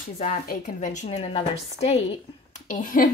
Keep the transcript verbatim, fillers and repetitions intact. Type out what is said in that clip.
She's at a convention in another state, and